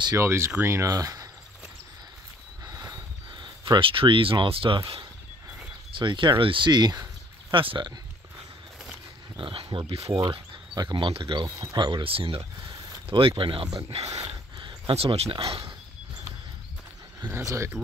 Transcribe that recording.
See all these green fresh trees and all that stuff. So you can't really see past that. Where before, like a month ago, I probably would have seen the lake by now, but not so much now. As I